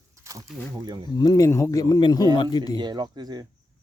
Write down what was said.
เอาที่นี่หกเหลี่ยมเลย มันเป็นหกเหลี่ยมมันเป็นหูน็อตอยู่ติ เป็นเยล็อกซื่อ